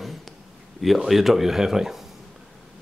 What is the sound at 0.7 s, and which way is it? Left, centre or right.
Speech, centre.